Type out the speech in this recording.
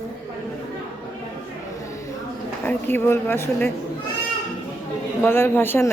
আর কি বলবো, আসলে বলার ভাষা নাই।